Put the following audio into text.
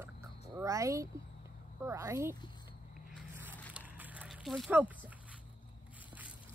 Right? Right? Let's hope so.